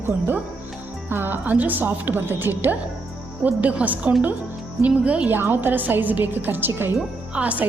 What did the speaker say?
ಕೊಂಡು ಅಂದರೆ ಸಾಫ್ಟ್ ಬರ್ತೈತಿ ಹಿಟ್ಟು. ಉದ್ದಕ್ಕೆ ಹೊಸ್ಕೊಂಡು ನಿಮ್ಗೆ ಯಾವ ಥರ ಸೈಜ್ ಬೇಕು ಕರ್ಚಿಕಾಯಿ ಆ ಸೈಜ್.